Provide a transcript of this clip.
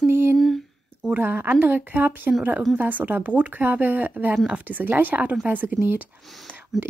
Nähen oder andere Körbchen oder irgendwas oder Brotkörbe werden auf diese gleiche Art und Weise genäht. Und